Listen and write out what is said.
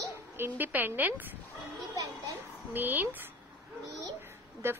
Independence. Independence. Means. Means. The